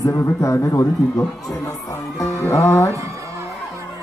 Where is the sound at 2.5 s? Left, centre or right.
Left.